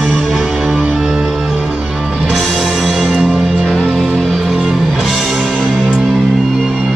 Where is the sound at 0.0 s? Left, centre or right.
Centre.